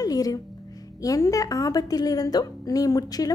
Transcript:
இரு. எந்த ஆபத்திலிருந்தும் நீ முற்றிலும்.